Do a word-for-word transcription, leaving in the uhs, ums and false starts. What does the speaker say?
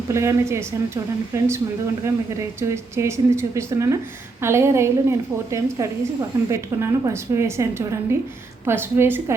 సింపుల్గానే చేశాను చూడండి ఫ్రెండ్స్. ముందు గుండగా మీకు చేసింది చూపిస్తున్నాను. అలాగే రొయ్యలు నేను ఫోర్ టైమ్స్ కడిగేసి పక్కన పెట్టుకున్నాను. పసుపు వేసాను చూడండి. పసుపు వేసి.